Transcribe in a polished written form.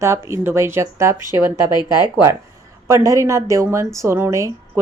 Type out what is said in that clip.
Indubai Jagtap, Shevantabai Gaikwad, Pandharinath Devman Sonawane.